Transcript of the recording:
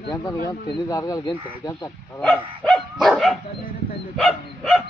Gente, తిని అరగాలి గెంత గెంత.